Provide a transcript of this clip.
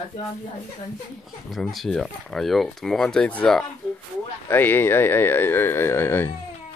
丢上去他就生气。生气啊！哎呦，怎么换这一只啊？哎哎哎哎哎哎哎哎哎！